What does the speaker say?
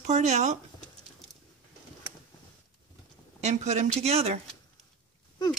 Part out and put them together.